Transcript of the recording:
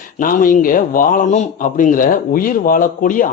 நாம் இங்கே வாழணும் அப்படிங்கிற உயிர் வாழக்கூடிய.